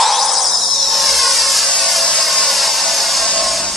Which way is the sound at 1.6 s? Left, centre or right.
Centre.